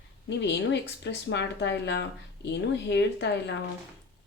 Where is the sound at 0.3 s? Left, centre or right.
Left.